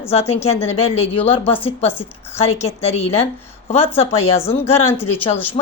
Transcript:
Zaten kendini belli ediyorlar basit basit hareketleriyle. WhatsApp'a yazın, garantili çalışma.